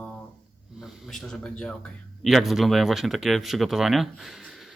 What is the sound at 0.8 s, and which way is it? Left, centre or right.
Speech, centre.